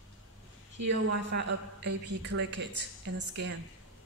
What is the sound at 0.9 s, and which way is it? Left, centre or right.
A man's voice, right.